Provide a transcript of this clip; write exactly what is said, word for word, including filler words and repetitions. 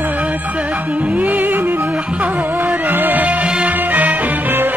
ساكنين الحارة.